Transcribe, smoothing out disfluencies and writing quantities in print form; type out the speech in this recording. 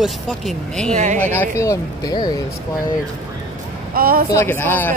His fucking name. Right. Like, I feel embarrassed. Like, oh, I feel like an ass.